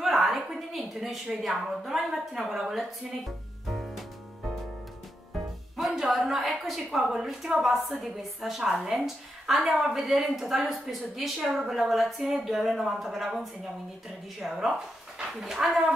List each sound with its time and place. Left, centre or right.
0.0 s a woman's voice: centre
5.8 s a woman's voice: centre